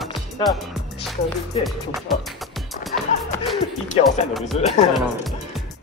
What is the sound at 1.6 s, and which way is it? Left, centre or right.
Speech, centre.